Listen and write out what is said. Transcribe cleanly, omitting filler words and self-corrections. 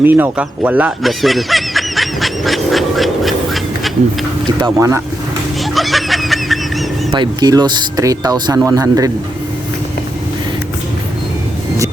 Minaw ka, wala gasol. Kita mo ana. 5 kilos, 3,100.